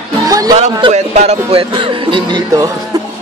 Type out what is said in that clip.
Parang puwet, parang puwet. Yung dito.